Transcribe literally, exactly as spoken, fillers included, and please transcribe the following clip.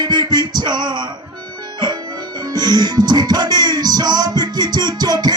বিচার, যেখানে সব কিছু চোখে।